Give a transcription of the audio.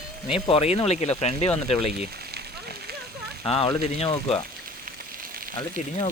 നീ പുറകിൽ നിന്ന് വിളിക്കില്ല, ഫ്രണ്ടിൽ വന്നിട്ട് വിളിക്ക്. ആ, അവള് തിരിഞ്ഞു നോക്കുക, അവള് തിരിഞ്ഞു.